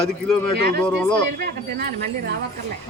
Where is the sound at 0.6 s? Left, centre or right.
Right.